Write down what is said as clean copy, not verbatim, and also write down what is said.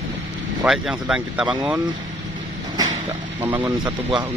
Proyek yang sedang kita bangun, membangun satu buah.